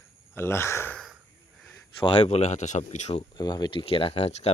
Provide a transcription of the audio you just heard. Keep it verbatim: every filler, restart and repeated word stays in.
আল্লাহ সহায় বলে হয়তো সব কিছু এভাবে টিকিয়ে রাখা হচ্ছে।